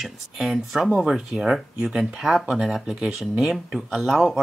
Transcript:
And from over here, you can tap on an application name to allow or